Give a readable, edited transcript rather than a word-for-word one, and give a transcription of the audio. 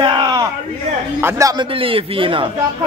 And that me believe in, you know.